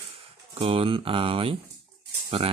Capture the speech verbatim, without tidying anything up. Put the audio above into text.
គុណឲ្យប្រាំ។